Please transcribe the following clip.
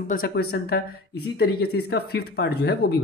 Simple सा question था। इसी तरीके से इसका फिफ्थ पार्ट जो है वो भी।